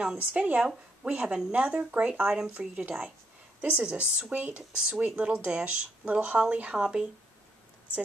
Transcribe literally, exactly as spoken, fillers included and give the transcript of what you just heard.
On this video, we have another great item for you today. This is a sweet, sweet little dish, little Holly Hobbie. It says